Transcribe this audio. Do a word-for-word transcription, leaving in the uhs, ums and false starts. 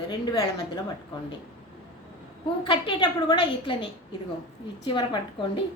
రెండు వేల మధ్యలో పట్టుకోండి. పువ్వు కట్టేటప్పుడు కూడా ఇట్లనే, ఇదిగో ఈ చివర పట్టుకోండి.